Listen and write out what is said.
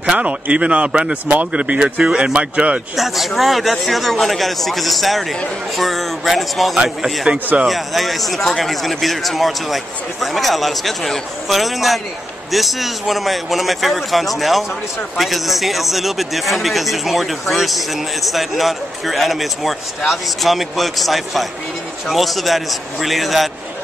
Panel. Even Brandon Small's going to be here too, and Mike Judge. That's right. That's the other one I got to see because it's Saturday for Brandon Small. I think so. Yeah, I seen the program. He's going to be there tomorrow too. Like, damn, I got a lot of scheduling. But other than that, this is one of my favorite cons now because it's a little bit different because there's more diverse and it's not pure anime. It's more comic book, sci-fi. Most of that is related to that.